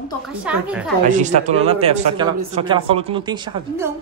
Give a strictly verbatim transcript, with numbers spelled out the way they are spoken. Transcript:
Não tô com a chave, cara. É, A gente tá atolando a Tef, só que ela, só que ela falou que não tem chave. Não.